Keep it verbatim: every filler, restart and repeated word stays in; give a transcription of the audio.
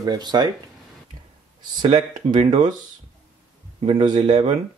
Website. Select Windows, Windows eleven.